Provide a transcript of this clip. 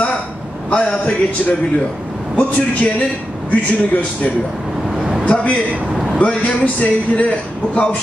Hayata geçirebiliyor. Bu Türkiye'nin gücünü gösteriyor. Tabii bölgemizle ilgili bu kavşak.